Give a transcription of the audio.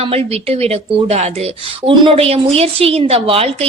விட்டுவிடக் கூடாது. உன்னுடைய முயற்சி இந்த வாழ்க்கை.